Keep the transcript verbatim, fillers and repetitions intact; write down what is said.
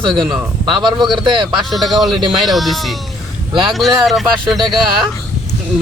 কেন? বাবার পকেটে পাঁচশো টাকা অলরেডি মাইরাও দিছি, লাগলে আরো পাঁচশো টাকা।